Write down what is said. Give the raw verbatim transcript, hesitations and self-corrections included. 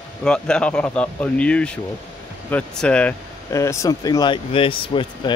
Right, they are rather unusual, but uh, uh, something like this with uh,